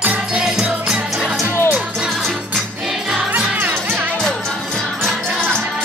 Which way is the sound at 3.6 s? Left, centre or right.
Right.